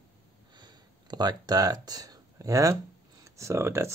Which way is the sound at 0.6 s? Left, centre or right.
Right.